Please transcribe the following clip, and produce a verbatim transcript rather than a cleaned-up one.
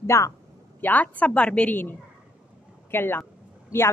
Da Piazza Barberini, che è la via.